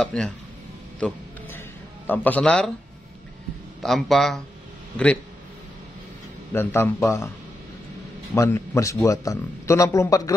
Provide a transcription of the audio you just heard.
Tuh. Tanpa senar, tanpa grip, dan tanpa manis buatan. Itu 64 gram.